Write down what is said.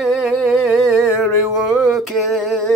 working.